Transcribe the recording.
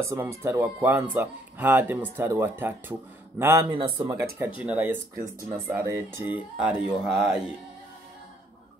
Soma mstari wa kwanza hadi mstari wa tatu. Nami nasoma katika jina la Yesu Kristo Nazareti aliyo hai.